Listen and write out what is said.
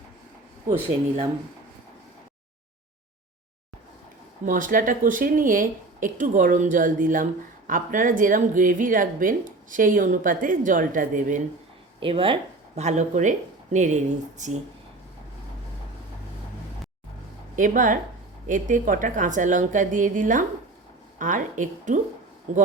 কষে নিলাম। মশলাটা কষে নিয়ে একটু গরম জল দিলাম। আপনারা যেরম গ্রেভি রাখবেন সেই অনুপাতে জলটা দেবেন। এবার ভালো করে নেড়ে নিচ্ছি। এবার এতে কটা কাঁচা লঙ্কা দিয়ে দিলাম আর একটু।